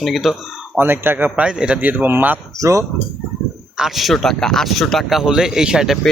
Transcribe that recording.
কিন্তু অনেক টাকা প্রাইস, এটা দিয়ে দেবো মাত্র 800 টাকা। 800 টাকা হলে এই শাড়িটা পেয়ে।